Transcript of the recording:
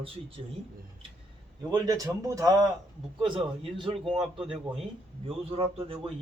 수 있죠. 이걸 이제 전부 다 묶어서 인술공합도 되고 묘술합도 되고.